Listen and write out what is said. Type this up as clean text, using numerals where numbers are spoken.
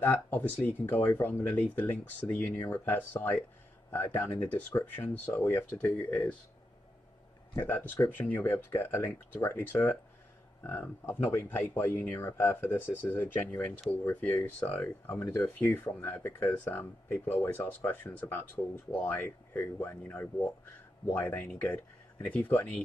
That obviously you can go over. I'm going to leave the links to the Unionrepair site down in the description. So all you have to do is hit that description, you'll be able to get a link directly to it. I've not been paid by Unionrepair for this. This is a genuine tool review, so I'm going to do a few from there because people always ask questions about tools, why, who, when, you know, what, why are they any good? And if you've got any